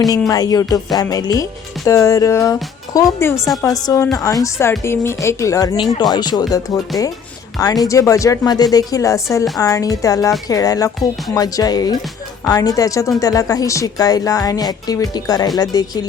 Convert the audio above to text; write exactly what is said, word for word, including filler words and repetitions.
Evening my YouTube family. तर अ, खूप दिवसापासून अंशसाठी मी एक लर्निंग टॉय शोधत होते आणि जे बजेटमध्ये देखील असेल आणि त्याला खेळायला खूप मजा येईल आणि त्याच्यातून त्याला काही शिकायला आणि ॲक्टिव्हिटी करायला देखील.